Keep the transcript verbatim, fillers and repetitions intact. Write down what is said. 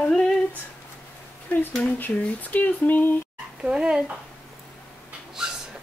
Violet, Grace Blanchard, excuse me. Go ahead. She's so